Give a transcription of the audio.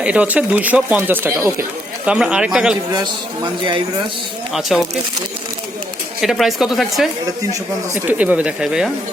এটা হচ্ছে 250 টাকা। ওকে, তো আমরা আরেকটা Munsey brush, Munsey I brush. আচ্ছা, ওকে, এটা প্রাইস কত থাকছে? এটা 350। একটু এভাবে দেখাই ভাইয়া।